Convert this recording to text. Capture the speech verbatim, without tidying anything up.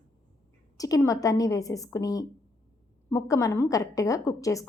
Chicken మొత్తాన్ని వేసేసుకుని ముక్క మనం కరెక్ట్గా కుక్ చేసుకో.